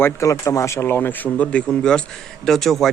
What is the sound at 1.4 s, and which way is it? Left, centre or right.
Speech, centre.